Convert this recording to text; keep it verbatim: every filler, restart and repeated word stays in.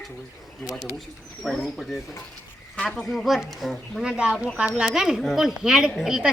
જોવા જવું છે, પહેરવું પડે તો. હા, તો હું ભર મને દાવમાં કારું લાગે ને, હું કોણ હેડ એટલે.